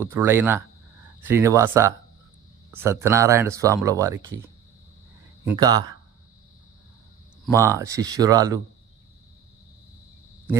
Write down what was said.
పుత్రులైన శ్రీనివాస సత్యనారాయణ స్వాముల వారికి, ఇంకా మా శిష్యురాలు.